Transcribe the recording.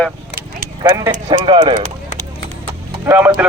கண்டிச்செங்காடு கிராமத்தில்.